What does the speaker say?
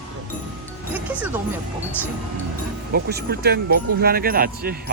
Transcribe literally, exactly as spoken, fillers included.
패키지 너무 예뻐, 그치? 먹고 싶을 땐 먹고 하는 게 낫지.